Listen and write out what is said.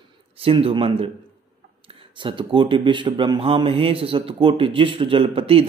Sindhu मंद्र। सतकोटि Vishnu Brahma Mahesh, सतकोटि Jishnu जलपति।